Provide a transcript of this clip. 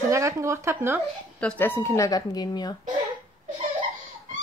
Kindergarten gebracht habe, ne? Du darfst erst in den Kindergarten gehen, Mia.